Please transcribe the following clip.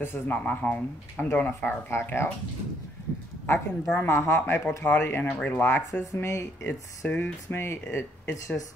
This is not my home. I'm doing a fire pack out. I can burn my hot maple toddy and it relaxes me. It soothes me. It's just